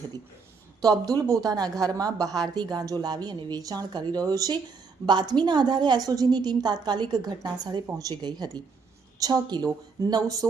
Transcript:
હતી. તો અબ્દુલ પોતાના ઘરમાં બહારથી ગાંજો લાવી અને વેચાણ કરી રહ્યો છે. બાતમીના આધારે એસઓજીની ટીમ તાત્કાલિક ઘટના સ્થળે પહોંચી ગઈ હતી. 6 કિલો 900.